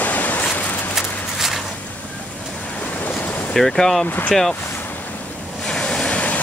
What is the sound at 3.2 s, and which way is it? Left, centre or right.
Ocean, left.